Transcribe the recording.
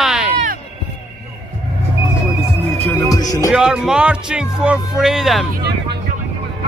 We are marching for freedom.